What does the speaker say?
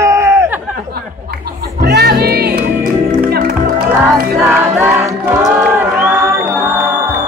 Bravi! La strada ancora.